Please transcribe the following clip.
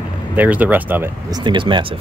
There's the rest of it. This thing is massive.